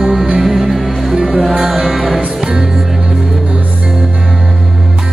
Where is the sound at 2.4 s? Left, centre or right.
Right.